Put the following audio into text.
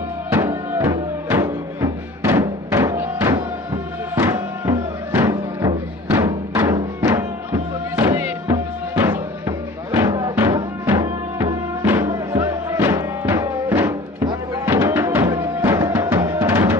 (no speech)